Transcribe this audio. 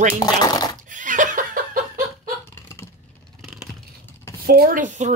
Rain down. 4-3.